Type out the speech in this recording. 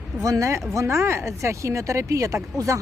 Вона, ця хіміотерапія, так.